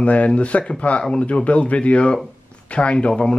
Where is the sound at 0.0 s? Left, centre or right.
Left.